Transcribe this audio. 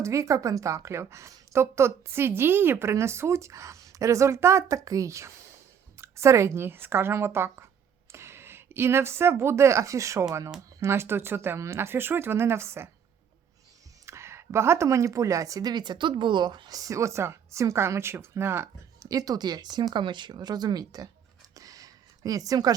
Двійка пентаклів. Тобто ці дії принесуть результат такий середній, скажімо так. І не все буде афішовано на цю тему. Афішують вони не все. Багато маніпуляцій. Дивіться, тут було оця сімка мечів. І тут є сімка мечів, розумієте? Ні, сімка.